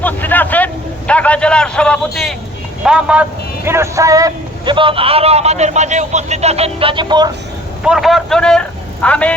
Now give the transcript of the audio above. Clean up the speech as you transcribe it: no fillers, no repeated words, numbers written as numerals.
উপস্থিত আছেন ঢাকা জেলার সভাপতি মোহাম্মদ ইউনুস সাহেব এবং আরো আমাদের মাঝে উপস্থিত আছেন গাজীপুর পূর্ব জোনের আমি।